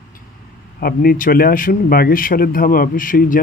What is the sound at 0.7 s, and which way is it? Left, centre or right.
A man's voice, left.